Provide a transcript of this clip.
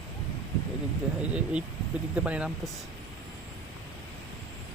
এদিক দিয়ে, এই এদিক দিয়ে পানি নামতেছে।